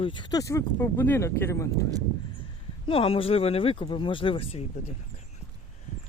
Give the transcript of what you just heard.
Хтось викупив будинок і ремонтує. Ну, а можливо, не викупив, можливо, свій будинок.